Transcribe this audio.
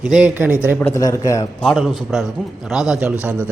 இதயக்கனி திரைப்படத்தில் இருக்க பாடலும் சூப்பராக இருக்கும். ராதா ஜாலு சார்ந்த.